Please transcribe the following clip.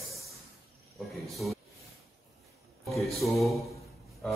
Okay, so.